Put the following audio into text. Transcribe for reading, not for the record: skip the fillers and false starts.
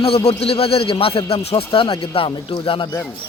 বটতলী বাজারে কি মাছের দাম সস্তা নাকি দাম একটু জানাবেন?